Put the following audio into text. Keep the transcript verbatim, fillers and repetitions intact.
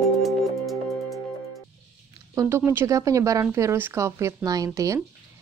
Untuk mencegah penyebaran virus covid sembilan belas,